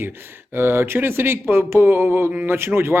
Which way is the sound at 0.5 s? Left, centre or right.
Right.